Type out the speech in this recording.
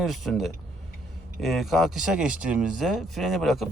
Üstünde. Kalkışa geçtiğimizde freni bırakıp